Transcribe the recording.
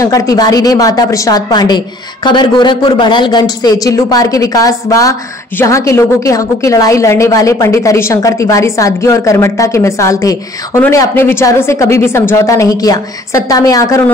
शंकर तिवारी ने माता प्रसाद पांडे। खबर गोरखपुर बड़हलगंज से। चिल्लूपार के विकास व यहां के लोगों के हकों की लड़ाई लड़ने वाले पंडित हरिशंकर तिवारी सादगी और कर्मठता के मिसाल थे। उन्होंने अपने विचारों से कभी भी समझौता नहीं किया। सत्ता में आकर।